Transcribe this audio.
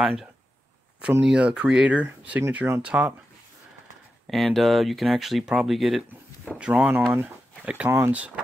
From the creator, signature on top. And you can actually probably get it drawn on at cons.